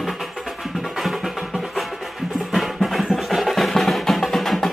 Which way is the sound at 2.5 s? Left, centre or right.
Centre.